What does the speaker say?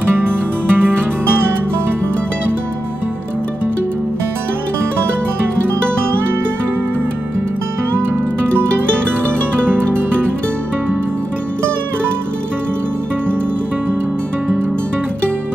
(no speech)